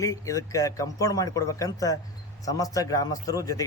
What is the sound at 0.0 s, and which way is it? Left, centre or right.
Speech, centre.